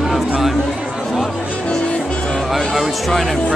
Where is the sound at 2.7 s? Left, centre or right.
Centre.